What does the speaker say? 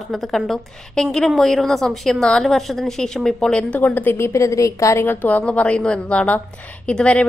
പറഞ്ഞത് കണ്ടു. എങ്കിലും ഉയരുന്ന സംശയം 4 വർഷത്തിന് ശേഷം ഇപ്പോൾ എന്തുകൊണ്ട് ദിലീപിനെതിരെ ഇക്കാര്യങ്ങൾ തുറന്നു പറയുന്നു എന്നതാണ്. ഇതുവരെ.